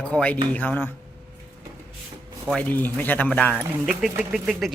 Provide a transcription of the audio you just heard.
คอยดีเขาเนาะ คอยดีไม่ใช่ธรรมดา ดิ้นดึกดึกดึกดึกดึกดึก